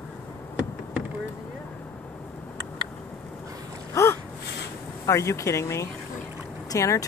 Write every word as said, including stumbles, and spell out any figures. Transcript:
Where's he at? Are you kidding me? Tanner.